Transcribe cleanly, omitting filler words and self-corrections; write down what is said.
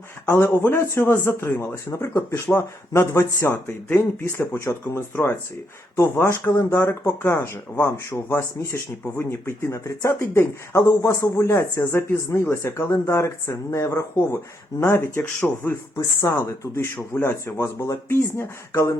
Але овуляція у вас затрималася, наприклад, пішла на 20-й день після початку менструації, то ваш календарик покаже вам, що у вас місячні повинні піти на 30-й день, але у вас овуляція запізнилася, календарик це не враховує. Навіть якщо ви вписали туди, що овуляція у вас була пізня, календарик